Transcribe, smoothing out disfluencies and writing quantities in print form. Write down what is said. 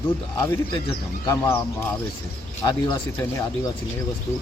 દૂધ આવી રીતે જ ધમકાવવામાં આવે છે. આદિવાસી થઈને આદિવાસીને એ વસ્તુ.